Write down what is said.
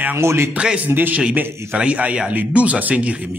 Yango le 13 nde Chérubin efalaki aya, le 12 asengi remise.